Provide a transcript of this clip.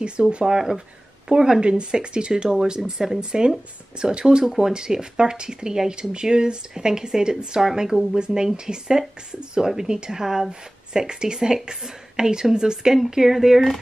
So far of $462.07. So a total quantity of 33 items used. I think I said at the start my goal was 96, so I would need to have 66 items of skincare there.